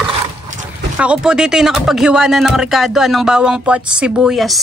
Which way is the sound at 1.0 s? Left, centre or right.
Centre.